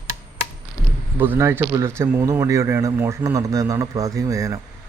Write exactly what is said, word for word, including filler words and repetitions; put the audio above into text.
ബുധനാഴ്ച പുലർച്ചെ മൂന്ന് മണിയോടെയാണ് മോഷണം നടന്നതെന്നാണ് പ്രാഥമിക നിഗമനം.